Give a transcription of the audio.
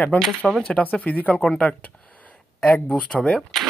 Advantage পাবেন, সেটা হচ্ছে physical contact এক বুস্ট হবে।